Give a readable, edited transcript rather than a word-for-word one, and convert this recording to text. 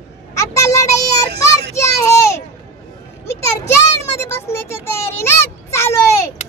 आता लढाई आरपारची आहे. मी तर जेलमध्ये बसण्याच्या तयारीने चालू आहे.